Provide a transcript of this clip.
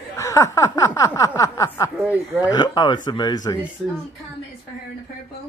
That's great, right? Oh, it's amazing. This comment is for her in the purple.